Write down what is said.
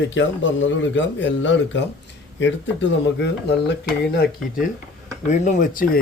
വയ്ക്കാം, ബർണർ എടുക്കാം, എല്ലാം എടുക്കാം. എടുത്തിട്ട് നമുക്ക് നല്ല ക്ലീൻ ആക്കിയിട്ട് വീണ്ടും വെച്ച്.